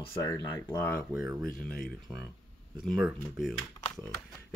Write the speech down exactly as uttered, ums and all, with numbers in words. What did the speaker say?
Saturday Night Live where it originated from. It's the Mirthmobile. So.